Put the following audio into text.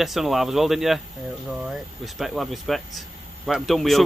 Yes, on live as well, didn't you? Yeah, it was alright. Respect, lad, respect. Right, I'm done with you.